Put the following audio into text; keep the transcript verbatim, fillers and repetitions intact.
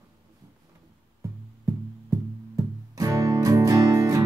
(no speech)